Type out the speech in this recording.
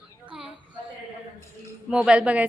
Mobile बघायचा.